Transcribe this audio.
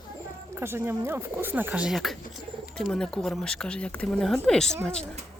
Каже, ням-ням, вкусно, каже, як ти мене кормиш, каже, як ти мене годуєш смачно.